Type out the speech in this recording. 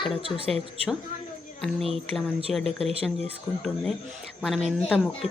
ఇక్కడ చూసేయచ్చు, అన్నీ ఇట్లా మంచిగా డెకరేషన్ చేసుకుంటుంది. మనం ఎంత మొక్కి.